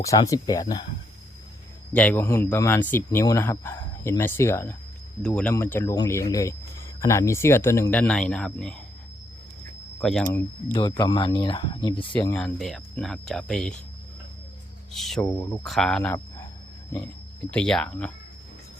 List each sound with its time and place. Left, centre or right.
0.0 s speech: centre
1.9 s speech: centre
10.0 s speech: centre
10.7 s speech: centre
14.9 s speech: centre
17.5 s speech: centre